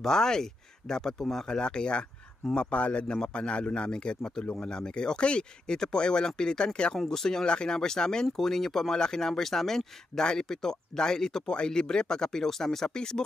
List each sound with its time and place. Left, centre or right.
0.0 s speech: centre
1.6 s speech: left